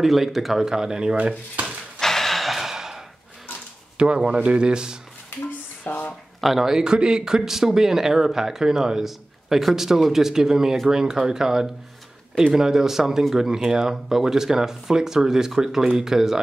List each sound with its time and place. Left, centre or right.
0.0 s speech: centre
2.0 s gasp: centre
4.0 s speech: centre
5.3 s a sound: left
6.4 s speech: centre